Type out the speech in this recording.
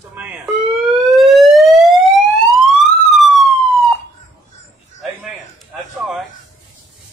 A man. Amen. That's all right.